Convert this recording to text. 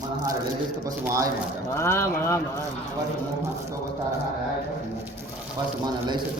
મને હારે લઈ જઈશ તો પછી હું આય માતા. માં માં માં. પછી હું તો પછી તારા હારે આય, પછી મને લઈશ.